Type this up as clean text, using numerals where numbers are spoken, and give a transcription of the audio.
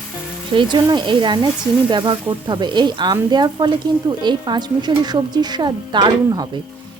সেই জন্য এই রান্নায় চিনি ব্যবহার করতে হবে। এই আম দেওয়ার ফলে কিন্তু এই পাঁচমিশালি সবজির স্বাদ দারুণ হবে।